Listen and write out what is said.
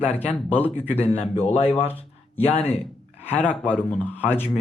Derken balık yükü denilen bir olay var. Yani her akvaryumun hacmi.